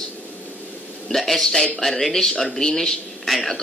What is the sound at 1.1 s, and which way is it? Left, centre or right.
Speech, centre.